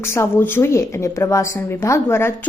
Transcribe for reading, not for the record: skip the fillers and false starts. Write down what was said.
વિકસાવવો જોઈએ અને પ્રવાસન વિભાગ દ્વારા.